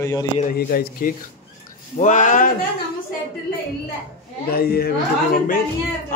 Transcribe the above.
और ये रही गाइस केक। ये है विशु की मम्मी।